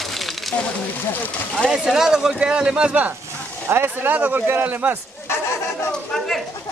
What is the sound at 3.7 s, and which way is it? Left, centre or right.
Speech, right.